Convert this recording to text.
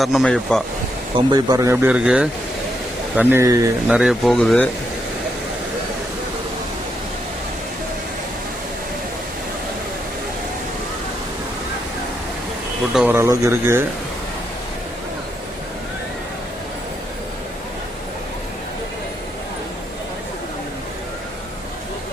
சரணமையப்பா. பம்பை பாருங்க எப்படி இருக்கு. தண்ணி நிறைய போகுது. கூட்டம் ஓரளவுக்கு இருக்கு.